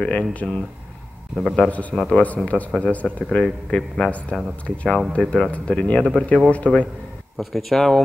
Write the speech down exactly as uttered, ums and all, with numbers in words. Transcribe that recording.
Engine. Dabar dar susimatuosim tas fazes, ar tikrai kaip mes ten apskaičiavom, taip ir atidarinėja dabar tie vožtuvai. Paskaičiavom.